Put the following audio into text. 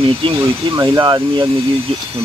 Meeting हुई थी महिला आदमी अग्निवीर।